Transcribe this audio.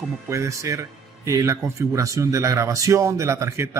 Como puede ser la configuración de la grabación, de la tarjeta.